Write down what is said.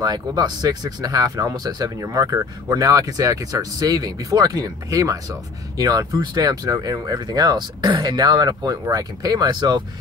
Like, well, about 6, 6.5, and almost at 7-year marker, where now I can say I can start saving. Before I can even pay myself, you know, on food stamps and everything else. And now I'm at a point where I can pay myself.